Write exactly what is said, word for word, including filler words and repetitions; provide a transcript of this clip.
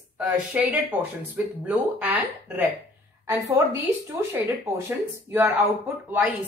uh, shaded portions with blue and red. And for these two shaded portions, your output y is